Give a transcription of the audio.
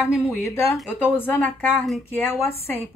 Carne moída. Eu tô usando a carne que é o acém,